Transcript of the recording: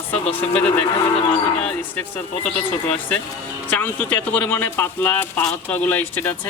দর্শক ভাইদের দেখা যাবে মাথাটা স্ট্রাকচার কতটা ছোট আসছে, চামচুচে এত পরিমাণে পাতলা, পা হাত পাগুলো স্ট্রেট আছে।